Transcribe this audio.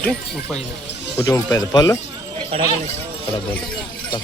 35. 135. పళ్ళు? కడబలు.